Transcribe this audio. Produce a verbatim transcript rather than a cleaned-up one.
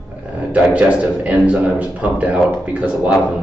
uh, digestive enzymes pumped out, because a lot of them